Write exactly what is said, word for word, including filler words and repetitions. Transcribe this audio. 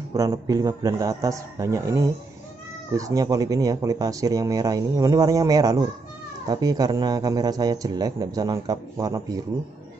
Kurang lebih lima bulan ke atas banyak ini, khususnya polip ini ya, polip pasir yang merah ini. Ini warnanya merah lur, tapi karena kamera saya jelek nggak bisa nangkap warna biru.